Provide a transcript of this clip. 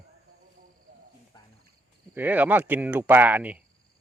เอ้ยก็มากินลูกปลาอันนี้